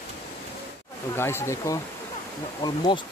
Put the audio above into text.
तो गाइस देखो, ऑलमोस्ट।